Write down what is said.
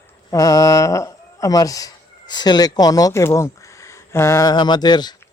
আমার ছেলে কনক এবং আমাদের।